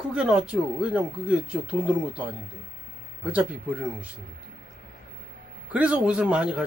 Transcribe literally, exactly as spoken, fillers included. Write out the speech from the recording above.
그게 낫죠. 왜냐면 그게 저 돈 드는 것도 아닌데. 어차피 버리는 옷인데. 그래서 옷을 많이 가지고.